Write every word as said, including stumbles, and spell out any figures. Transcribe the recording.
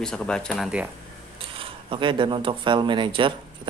Bisa kebaca nanti ya. Oke, dan untuk file manager kita